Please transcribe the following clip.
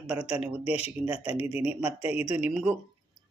ಬರುತ್ತೆ ಅನ್ನೋ ಉದ್ದೇಶದಿಂದ ತಂದಿದ್ದೀನಿ. ಮತ್ತು ಇದು ನಿಮಗೂ.